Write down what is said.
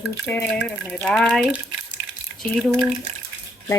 છે રાઈ, જીરું.